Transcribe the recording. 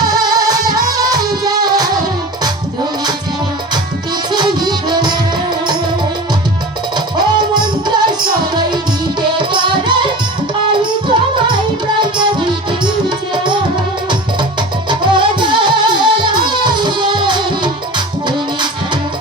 আমার জান, তুমি ছাড়া কিছুই তো নাই। ও মনটা সবাই দিতে পারে, আমি তোমায় প্রাণটা দিতে চাই। ও জান, আমার জান, তুমি ছাড়া।